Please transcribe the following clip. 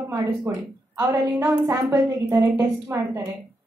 ಮಾಡಿಸ್ಕೊಳ್ಳಿ. ಅವರಲ್ಲಿಂದ ಒಂದು ಸ್ಯಾಂಪಲ್ ತೆಗಿತಾರೆ, ಟೆಸ್ಟ್ ಮಾಡ್ತಾರೆ.